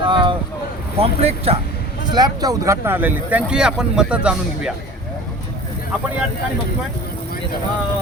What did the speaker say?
कॉम्प्लेक्सच्या स्लॅबच्या उद्घाटन आलेले, त्यांचीही आपण मतं जाणून घेऊया. आपण या ठिकाणी बघतोय.